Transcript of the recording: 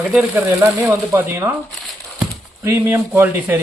கிட்ட இருக்கிறது எல்லாமே வந்து பார்த்தீங்கன்னா premium quality sorry.